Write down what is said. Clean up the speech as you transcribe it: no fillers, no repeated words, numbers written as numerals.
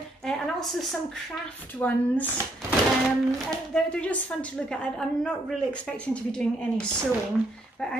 And also some craft ones, and they're just fun to look at. I'm not really expecting to be doing any sewing, but I